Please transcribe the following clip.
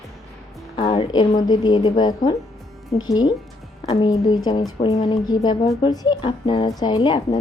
আর এর মধ্যে দিয়ে দেবো এখন ঘি। আমি 2 চামচ পরিমাণে ঘি ব্যবহার করছি। আপনারা চাইলে আপনাদের